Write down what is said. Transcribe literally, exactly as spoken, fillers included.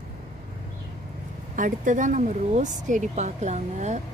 அடுத்ததாக நம்ம ரோஸ் செடி பார்க்கலாங்க.